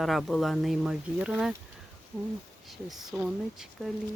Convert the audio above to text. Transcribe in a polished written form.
Жара була неймовірна. О, ще сонечко.